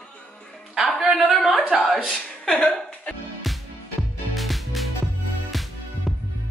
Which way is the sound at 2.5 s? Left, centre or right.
Left.